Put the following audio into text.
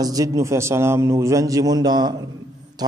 Masjid, nou fer salam, nou zwenn dimoun dan